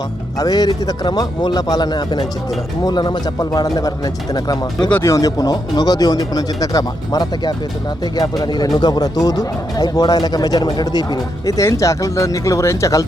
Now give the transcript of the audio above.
ಅವೇ ರೀತಿಯ ಕ್ರಮ ಮೂಲ ಪಾಲನೆ ಆಪಿನಂಚಿತ್ತಿನ ಮೂಲ ನಮ್ಮ ಚಪ್ಪಲ್ ಪಾಡಂದೆ ಬರ್ಪಿನಂಚಿತ್ತಿನ ಕ್ರಮ. ನುಗದಿ ಒಂದಿಪ್ಪುನು ನುಗದಿ ಒಂದಿಪ್ಪುನ ಚಿತ್ತ ಕ್ರಮ. ಮರತ ಗ್ಯಾಪ್ ಇತ್ತು ಅತೆ ಗ್ಯಾಪ್ ನೀರೆ ನುಗಪುರ ತೂದು I ಬೋಡ ಇಲಕ ಮೆಜರ್ಮೆಂಟ್ ದೀಪಿನಿ. ಇತ್ತೆ ಎಂಚ ಅಕಲ್ ನಿಕ್ಲು ಪೂರ ಎಂಚ ಕಲ್.